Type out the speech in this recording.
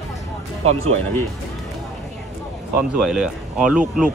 ฟอร์มสวยนะพี่ ฟอร์มสวยเลยอะอ๋อลูก